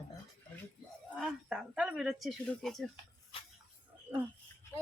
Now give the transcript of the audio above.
বাবা, তাল তাল বেরোচ্ছে শুধু কেঁচো।